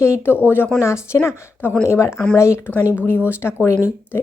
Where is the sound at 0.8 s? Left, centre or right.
Left.